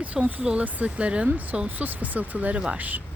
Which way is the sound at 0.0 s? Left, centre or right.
Right.